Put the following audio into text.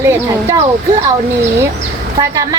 เลขให้เจ้าคือเอาหนีข่อยก็มา